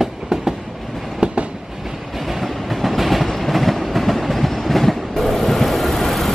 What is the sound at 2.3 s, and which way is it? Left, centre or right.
Train, centre.